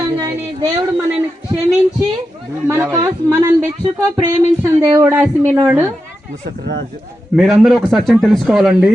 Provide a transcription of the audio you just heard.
కానీ దేవుడు మనల్ని క్షమించి మన కోసం మనల్ని బెచ్చుకో ప్రేమించిన దేవుడు ఆసి మినోడు. మీరందరూ ఒక సత్యం తెలుసుకోవాలండి.